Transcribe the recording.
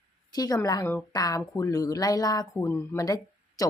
ที่กำลังตามคุณหรือไล่ล่าคุณมันได้จบ